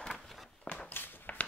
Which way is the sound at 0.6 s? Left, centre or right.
Left.